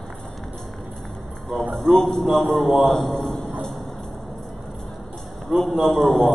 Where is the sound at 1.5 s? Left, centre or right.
Centre.